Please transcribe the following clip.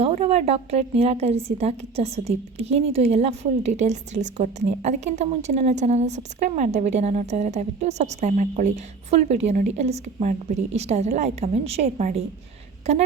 ಗೌರವ ಡಾಕ್ಟರೇಟ್ ನಿರಾಕರಿಸಿದ ಕಿಚ್ಚ ಸುದೀಪ್ ಏನಿದು ಎಲ್ಲ ಫುಲ್ ಡೀಟೇಲ್ಸ್ ತಿಳಿಸ್ಕೊಡ್ತೀನಿ. ಅದಕ್ಕಿಂತ ಮುಂಚೆ ನನ್ನ ಚಾನಲ್ ಸಬ್ಸ್ಕ್ರೈಬ್ ಮಾಡಿದ ವಿಡಿಯೋನ ನೋಡ್ತಾ ಇದ್ದರೆ ದಯವಿಟ್ಟು ಸಬ್ಸ್ಕ್ರೈಬ್ ಮಾಡ್ಕೊಳ್ಳಿ. ಫುಲ್ ವಿಡಿಯೋ ನೋಡಿ, ಎಲ್ಲಿ ಸ್ಕಿಪ್ ಮಾಡಿಬಿಡಿ. ಇಷ್ಟ ಆದರೆ like, comment, share ಮಾಡಿ. ಕನ್ನಡ.